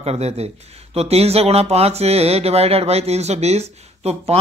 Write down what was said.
कर देते। तो 3 से गुणा 5 डिवाइडेड बाई 320, तो